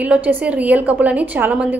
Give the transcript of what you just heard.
వీళ్ళు వచ్చేసి real couple అని చాలా మంది.